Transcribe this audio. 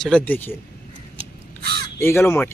সেটা দেখে। এই গেল মাটি।